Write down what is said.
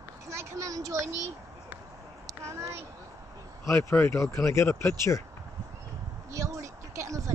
Can I come in and join you? Can I? Hi, Prairie Dog, can I get a picture? You're getting a video.